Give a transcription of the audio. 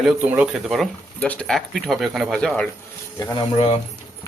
তোমরাও খেতে পারো। জাস্ট এক পিঠ হবে এখানে ভাজা। আর এখানে আমরা